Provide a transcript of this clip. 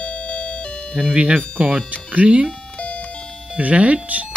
Then we have got green, red.